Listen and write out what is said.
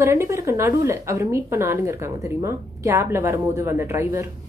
ரெண்டு பேருக்கு நடுவில் அவர் மீட் பண்ண ஆளுங்க இருக்காங்க தெரியுமா, கேப்ல வரும்போது வந்த டிரைவர்.